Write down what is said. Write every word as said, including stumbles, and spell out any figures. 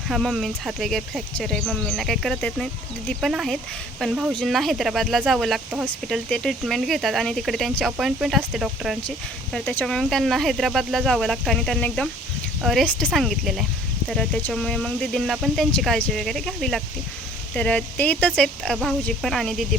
हा मम्मींचा हात वगैरे फ्रॅक्चर आहे, मम्मींना काही करता येत नाही. दिदी पण आहेत, पण भाऊजींना हैदराबादला जावं लागतं हॉस्पिटल, ते ट्रीटमेंट घेतात आणि तिकडे त्यांची अपॉइंटमेंट असते डॉक्टरांची, तर त्याच्यामुळे मग त्यांना हैदराबादला जावं लागतं आणि त्यांना एकदम रेस्ट सांगितलेलं आहे. तर त्याच्यामुळे मग दिदींना पण त्यांची काळजी वगैरे घ्यावी लागते. तर ते इथंच आहेत, भाऊजी पण आणि दिदी.